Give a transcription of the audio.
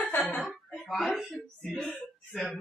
4, 5, 6, 7.